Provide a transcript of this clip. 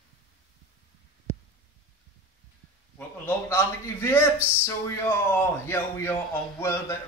Welcome along to Anarchy Vapes. So we are here, we are on Welbeck.